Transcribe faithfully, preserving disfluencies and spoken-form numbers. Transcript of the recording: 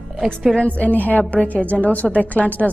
Experience any hair breakage, and also the client does.